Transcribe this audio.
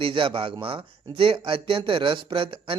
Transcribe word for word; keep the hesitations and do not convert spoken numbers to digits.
ત્રીજા ભાગમાં, જે અત્યંત રસપ્રદ અને